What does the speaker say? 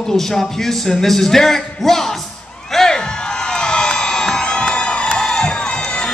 Local Shop Houston. This is Derek Ross. Hey!